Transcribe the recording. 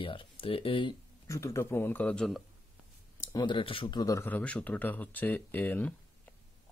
আর। তো এই সূত্রটা প্রমাণ করার জন্য আমাদের একটা সূত্র দরকার হবে। সূত্রটা হচ্ছে এন।